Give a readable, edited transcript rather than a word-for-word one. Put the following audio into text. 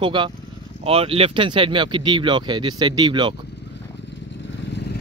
होगा और left hand side में आपकी डी ब्लॉक है, this side D block.